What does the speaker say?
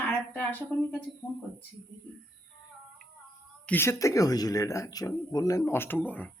আর একটা আশাকর্মীর কাছে ফোন করছি, দেখি। কিসের থেকে হয়েছিল এটা অ্যাকচুয়ালি বললেন অষ্টম পর?